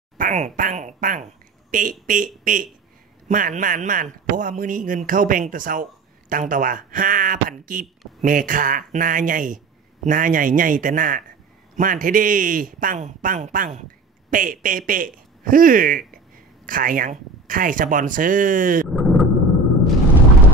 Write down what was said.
ปัง ปัง ปัง เป๊ะ เป๊ะ เป๊ะ หมาน หมาน หมาน เพราะว่ามื้อนี้เงินเข้าแบงก์แต่เช้า ตั้งแต่ว่า 5,000 กีบ แม่ค้าหน้าใหญ่ หน้าใหญ่ ใหญ่แต่หน้า หมานแท้เด้ ปัง ปัง ปัง เป๊ะ เป๊ะ เป๊ะ ฮือ ขายหยัง ขายสปอนเซอร์